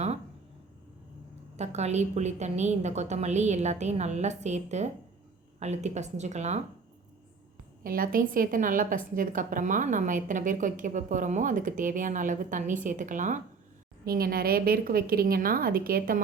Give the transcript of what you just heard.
தக்காளி, புளி தண்ணி, இந்த கொத்தமல்லி எல்லாத்தையும் நல்லா சேர்த்து அழுத்தி பிசைஞ்சுக்கலாம். எல்லாத்தையும் சேர்த்து நல்லா பிசைஞ்சதுக்கப்புறமா நம்ம எத்தனை பேருக்கு வைக்க போகிறோமோ அதுக்கு தேவையான அளவு தண்ணி சேர்த்துக்கலாம். நீங்கள் நிறைய பேருக்கு வைக்கிறீங்கன்னா அதுக்கேற்ற